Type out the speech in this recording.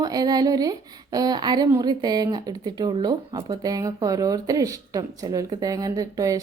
ഏതായാലും ഒരു അരമുറി തേങ്ങ എടുത്തിട്ടുള്ളൂ. അപ്പോൾ തേങ്ങക്ക് ഓരോരുത്തരും ഇഷ്ടം. ചിലവർക്ക് തേങ്ങന്റെ.